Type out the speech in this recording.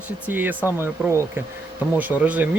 Цієї самої проволоки, тому що режим.